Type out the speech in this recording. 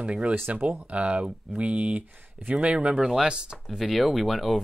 Something really simple. If you may remember in the last video, we went over